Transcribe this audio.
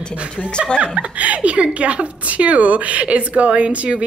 Continue to explain. Your gap 2 is going to be